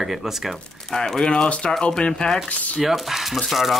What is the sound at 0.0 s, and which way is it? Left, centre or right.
Speech, centre.